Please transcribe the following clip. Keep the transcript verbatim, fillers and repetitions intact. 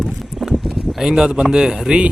ஐந்தாவது பந்து ரீ.